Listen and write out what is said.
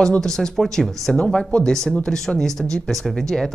Nutrição esportiva. Você não vai poder ser nutricionista de prescrever dieta.